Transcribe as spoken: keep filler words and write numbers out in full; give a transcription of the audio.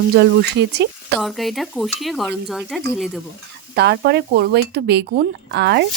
জল বসিয়েছি। তরকারিটা কষিয়ে গরম জলটা ঢেলে দেবো। তারপরে করব একটু বেগুন আর।